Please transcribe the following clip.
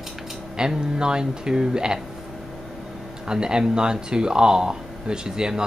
M92F and the M92R, which is the M92.